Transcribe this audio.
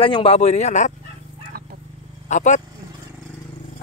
Ilan yung baboy niya lahat? Apat. Apat?